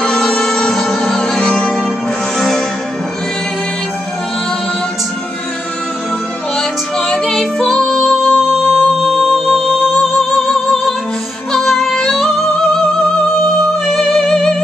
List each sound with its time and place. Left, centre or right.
0.0 s music: centre
7.0 s music: centre
13.8 s music: centre